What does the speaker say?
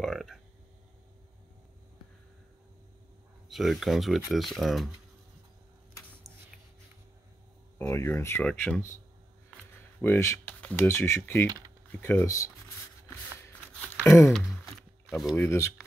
Card. So it comes with this, all your instructions, which this you should keep because I believe this